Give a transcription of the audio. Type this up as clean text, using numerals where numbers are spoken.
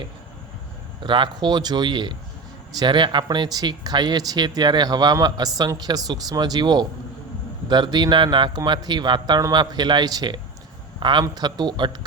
રાખવો જોઈએ. જ્યારે આપણે છીંક ખાઈએ છીએ ત્યારે હવામાં અસંખ્ય સૂક્ષ્મજીવો દર્દીના નાકમાંથી વાતાવરણમાં ફેલાય છે. આમ થતું.